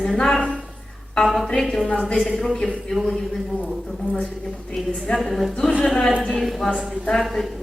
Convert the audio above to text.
Семінар. А по-третє, у нас 10 років біологів не було, тому у нас сьогодні потрійне свято. Ми дуже раді вас вітати.